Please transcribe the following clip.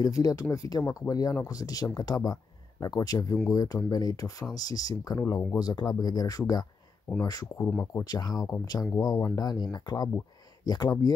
Vilevile tumefikia makubaliano ya kusitisha mkataba na kocha viungo wetu ambaye anaitwa Francis Mkanula. Uongozi wa klabu ya Kagera Sugar unawashukuru makocha hao kwa mchango wao wa ndani na klabu.